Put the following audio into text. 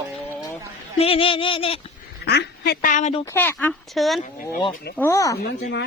นี่ นี่ นี่ นี่ อ่ะ ให้ตามาดูแคร่ เอา เชิญ โอ้ โอ้ ตรงนั้นใช่ไหม